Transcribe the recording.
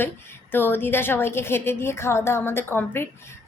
তো দিদা সবাইকে খেতে দিয়ে খাওয়া দাওয়া আমাদের কমপ্লিট।